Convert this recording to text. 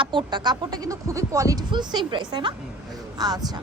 কাপড়টা কিন্তু খুবই কোয়ালিটিফুল, সেম প্রাইস, তাই না? আচ্ছা।